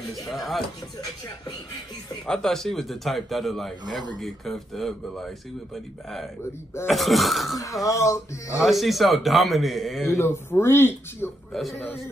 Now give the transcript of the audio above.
I thought she was the type that'll like never get cuffed up, but like she with Buddy Bag. Buddy Bag. How she so dominant and a freak. She a freak. That's what I said.